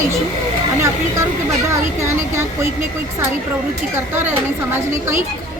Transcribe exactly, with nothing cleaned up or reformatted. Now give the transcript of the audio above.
અને અપીલ કરું કે બધા આવી ક્યાં ને ક્યાંક કોઈક ને કોઈક સારી પ્રવૃત્તિ કરતા રહે અને સમાજને કંઈક.